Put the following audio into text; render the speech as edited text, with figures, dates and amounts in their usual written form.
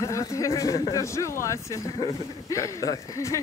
Вот, дожилась. Как так?